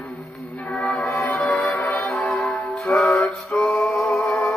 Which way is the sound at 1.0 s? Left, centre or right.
Left.